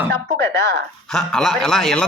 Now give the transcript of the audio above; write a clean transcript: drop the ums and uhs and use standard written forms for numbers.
తప్పు కదా. అలా అలా ఎలా?